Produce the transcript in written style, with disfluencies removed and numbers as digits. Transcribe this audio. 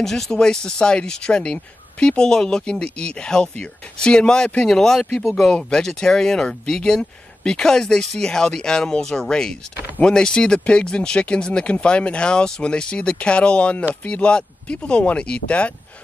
And just the way society's trending, people are looking to eat healthier. See, in my opinion, a lot of people go vegetarian or vegan because they see how the animals are raised. When they see the pigs and chickens in the confinement house, when they see the cattle on the feedlot, people don't want to eat that.